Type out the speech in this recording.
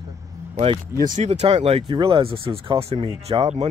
Like, you see the time, like, you realize this is costing me job money.